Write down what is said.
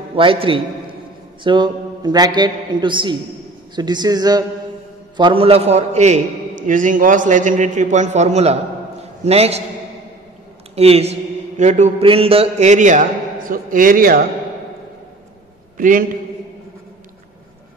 Y3, so in bracket into C. So this is a formula for A using Gauss Legendre 3-point formula. Next is we have to print the area. So area print.